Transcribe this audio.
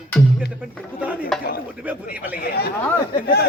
இந்த பெண் எங்குதான் இருக்கிறது ஒன்றுமே புரியவில்லையே. எங்குதான்?